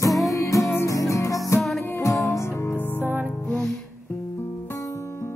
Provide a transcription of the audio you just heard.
Boom, boom, supersonic boom, supersonic boom.